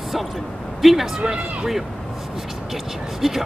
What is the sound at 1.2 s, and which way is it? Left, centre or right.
Speech, right.